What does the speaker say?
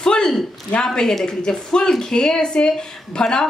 Full यहाँ पे ये देख लीजिए, फुल घेर से भरा।